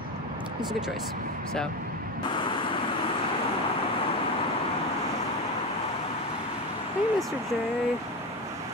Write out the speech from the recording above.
It's a good choice. So. Hey, Mr. J.